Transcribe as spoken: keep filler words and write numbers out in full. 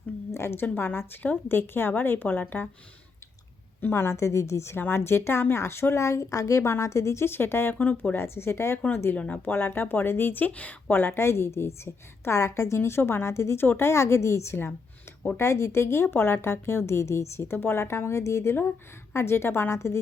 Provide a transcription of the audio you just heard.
একজন বানাচ্ছিলো দেখে আবার এই পলাটা বানাতে দিয়ে দিয়েছিলাম। আর যেটা আমি আসল আগে বানাতে দিয়েছি সেটাই এখনও পড়ে আছে, সেটাই এখনও দিল না। পলাটা পরে দিয়েছি, পলাটাই দিয়ে দিয়েছে। তো আর একটা জিনিসও বানাতে দিয়েছি, ওটাই আগে দিয়েছিলাম, ওটাই দিতে গিয়ে পলাটাকেও দিয়ে দিয়েছি। তো পলাটা আমাকে দিয়ে দিল। আর যেটা বানাতে।